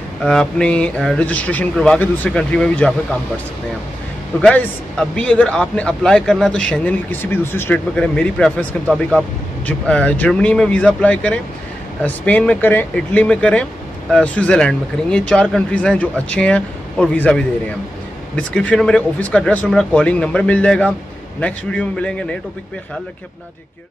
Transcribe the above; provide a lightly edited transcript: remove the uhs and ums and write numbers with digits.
अपनी रजिस्ट्रेशन करवा के दूसरे कंट्री में भी जाकर काम कर सकते हैं। तो गाइस अभी अगर आपने अप्लाई करना है तो शेंजन की किसी भी दूसरी स्टेट में करें। मेरी प्रेफरेंस के मुताबिक आप जर्मनी में वीज़ा अप्लाई करें, स्पेन में करें, इटली में करें, स्विट्ज़रलैंड में करें। ये चार कंट्रीज़ हैं जो अच्छे हैं और वीज़ा भी दे रहे हैं। डिस्क्रिप्शन में मेरे ऑफिस का एड्रेस और मेरा कॉलिंग नंबर मिल जाएगा। नेक्स्ट वीडियो में मिलेंगे नए टॉपिक पे। ख्याल रखें अपना, टेक केयर।